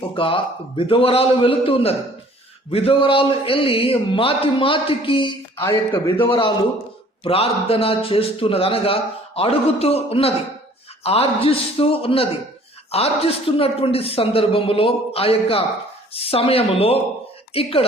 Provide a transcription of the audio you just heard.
ఒక విధవరాలు వెళుతూ ఉన్నది. విధవరాలు వెళ్ళి మాటి మాటికి ఆ యొక్క విధవరాలు ప్రార్థన చేస్తున్నది, అనగా అడుగుతూ ఉన్నది, ఆర్జిస్తూ ఉన్నది. ఆర్జిస్తున్నటువంటి సందర్భములో, ఆ యొక్క సమయములో ఇక్కడ.